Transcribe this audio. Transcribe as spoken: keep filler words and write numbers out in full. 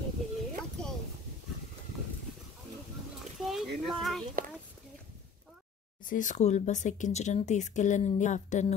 Okay. Take my school bus ఎక్కించడానికి తీసుకెళ్ళానండి afternoon.